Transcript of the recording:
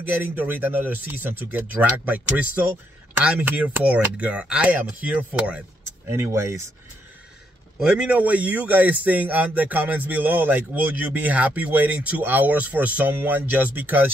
Getting Dorit another season to get dragged by Cristyl. I'm here for it, girl. I am here for it. Anyways, let me know what you guys think on the comments below. Like, will you be happy waiting 2 hours for someone just because